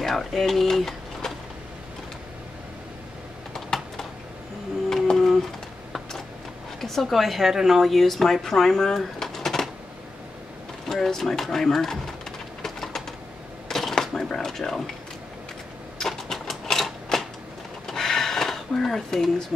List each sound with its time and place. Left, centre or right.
0.0 s speech: centre
3.5 s typing: centre
4.8 s printer: centre
6.8 s speech: centre
10.9 s pigeon: centre
13.7 s a sound: centre
16.0 s typewriter: centre
17.8 s a sound: centre